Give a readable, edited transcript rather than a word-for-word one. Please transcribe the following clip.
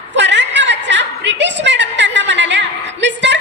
फरान नावाच्या British madam त्यांना म्हणाल्या, मिस्टर.